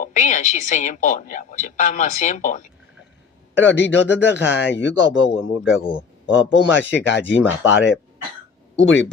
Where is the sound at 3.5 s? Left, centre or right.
Left.